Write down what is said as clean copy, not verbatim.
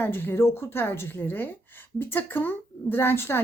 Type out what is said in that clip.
Tercihleri, okul tercihleri bir takım dirençlerle.